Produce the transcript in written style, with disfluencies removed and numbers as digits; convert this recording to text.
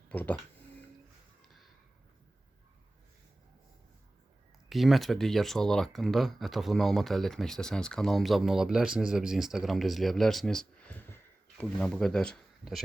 Burada. Qiymət və digər suallar haqqında ətraflı məlumat əldə etmək istəsəniz kanalımıza abunə ola bilərsiniz və bizi Instagramda izləyə bilərsiniz. Bu günə bu qədər.